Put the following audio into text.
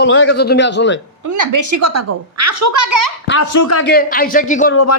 হয়ে গেছো তুমি আসলে। তুমি না বেশি কথা কও, আসুক আগে। আসুক আগে, আইসা কি করবো?